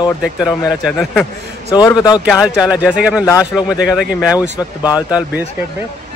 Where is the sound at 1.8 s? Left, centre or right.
Centre.